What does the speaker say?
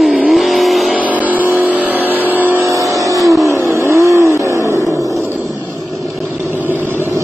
(no speech)